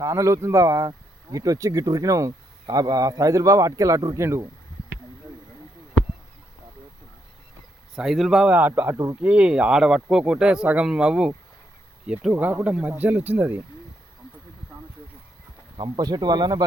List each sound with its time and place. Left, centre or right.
0.0 s speech: right
7.9 s speech: centre
8.5 s speech: right
12.3 s speech: right
16.0 s speech: right